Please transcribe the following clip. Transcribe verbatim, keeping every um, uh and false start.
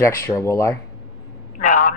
Extra, will I? No, I'm